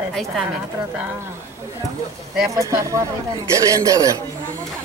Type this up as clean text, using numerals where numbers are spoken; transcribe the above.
Ahí está, mira. Le ha puesto algo arriba, ¿no? ¿Qué vende? A ver.